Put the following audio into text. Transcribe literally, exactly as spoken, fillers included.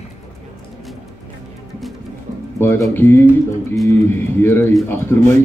Baie dankie, dankie here hier agter my.